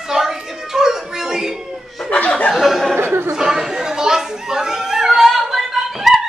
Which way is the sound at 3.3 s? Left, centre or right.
Centre.